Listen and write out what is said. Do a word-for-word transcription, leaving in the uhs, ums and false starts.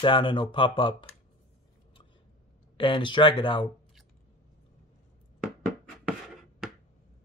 Down and it'll pop up. And just drag it out.